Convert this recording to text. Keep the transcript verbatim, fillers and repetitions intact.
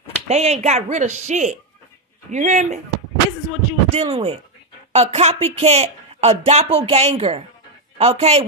They ain't got rid of shit. You hear me? This is what you was dealing with. A copycat, a doppelganger. Okay?